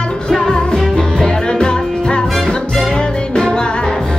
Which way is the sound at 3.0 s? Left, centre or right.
Left.